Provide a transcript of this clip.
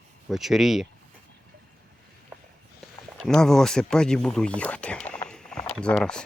Вечеріє. На велосипеді буду їхати. Зараз.